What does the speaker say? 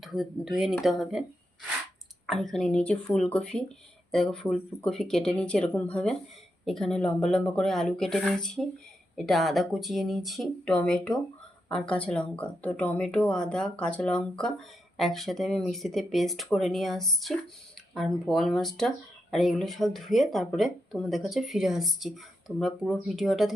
ধুয়ে নিতে হবে। আর এখানে নিয়েছি ফুলকপি, দেখো ফুলকপি কেটে নিয়েছি এরকমভাবে। এখানে লম্বা লম্বা করে আলু কেটে নিয়েছি, এটা আদা কুচিয়ে নিয়েছি, টমেটো আর কাঁচা লঙ্কা। তো টমেটো, আদা, কাঁচা লঙ্কা একসাথে আমি মিক্সিতে পেস্ট করে নিয়ে আসছি। আর বোয়াল মাছটা আর এগুলো সব ধুয়ে তারপরে তোমাদের কাছে ফিরে আসছি। তোমরা পুরো ভিডিওটা।